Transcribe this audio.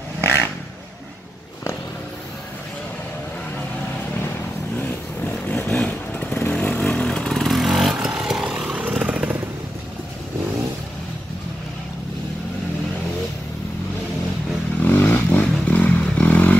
(no speech)